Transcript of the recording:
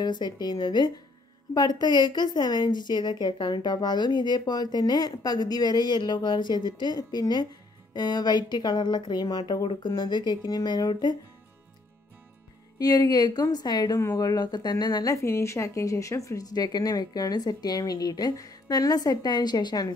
Set ചെയ്യുന്നത്. അപ്പോൾ അടുത്ത കേക്ക് 7 ഇഞ്ച് ചെയ്ത കേക്കാണ് കേട്ടോ. അപ്പോൾ അതും ഇതേപോലെ തന്നെ പകുതി വരെ യെല്ലോ കളർ ചെയ്തിട്ട് പിന്നെ വൈറ്റ് കളറുള്ള ക്രീമാട്ടോ കൊടുക്കുന്നത് കേക്കിന് മേലോട്ട്. ഈ ഒരു കേക്കും സൈഡും മുകളിലൊക്കെ തന്നെ നല്ല ഫിനിഷ് ആക്കിയ ശേഷം ഫ്രിഡ്ജിലേക്ക് തന്നെ വെക്കുകയാണ് സെറ്റ് ചെയ്യാൻ വേണ്ടിയിട്ട്. നല്ല സെറ്റായതിനു ശേഷമാണ്.